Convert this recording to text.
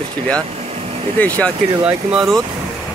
Compartilhar e deixar aquele like maroto.